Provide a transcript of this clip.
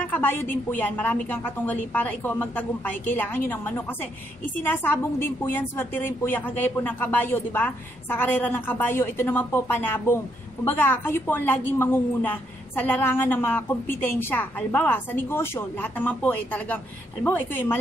Kabayo din po yan, marami kang katunggali para ikaw ang magtagumpay, kailangan nyo ng manok kasi isinasabong din po yan, swerte rin po yan, kagaya po ng kabayo, di ba? Sa karera ng kabayo, ito naman po panabong. Kumbaga, kayo po ang laging mangunguna sa larangan ng mga kompetensya. Halimbawa, sa negosyo, lahat naman po ay talagang, halimbawa, ikaw ay